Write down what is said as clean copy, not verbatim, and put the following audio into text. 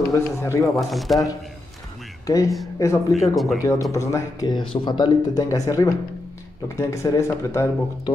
Dos veces hacia arriba va a saltar. Ok, eso aplica con cualquier otro personaje que su fatality tenga hacia arriba. Lo que tienen que hacer es apretar el botón.